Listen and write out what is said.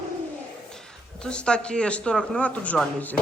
Тут, кстати, шторок нема, тут жалюзі.